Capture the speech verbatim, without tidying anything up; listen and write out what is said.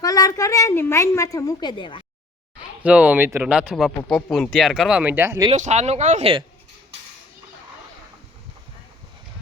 Colour કરે ને mine માથે મૂકી દેવા. જો મિત્રો, નાથુ બાપુ પપ્પુને તૈયાર કરવા માંડ્યા. લીલો સાનું કામ છે.